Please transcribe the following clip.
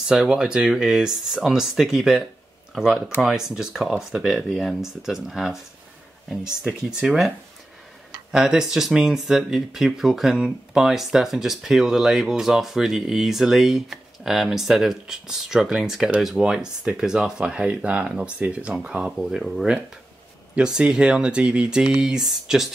So what I do is on the sticky bit, I write the price and just cut off the bit at the end that doesn't have any sticky to it. This just means that people can buy stuff and just peel the labels off really easily instead of struggling to get those white stickers off. I hate that, and obviously if it's on cardboard it will rip. You'll see here on the DVDs, just